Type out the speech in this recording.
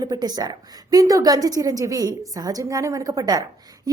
పెట్టేశారు. దీంతో గంజి చిరంజీవి సహజంగానే వెనుకపడ్డారు.